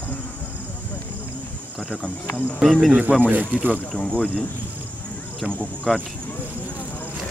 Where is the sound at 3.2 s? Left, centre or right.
Right.